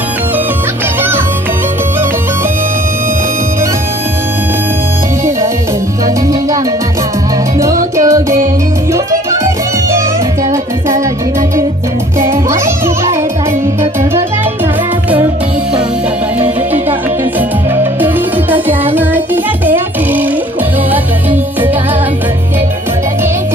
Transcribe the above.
の狂言寄せわちゃわちゃ騒ぎまくっちゃって伝えたいことございます。日本ジャパニーズ糸おかしクリストキャマキが手足。この後一頑張って。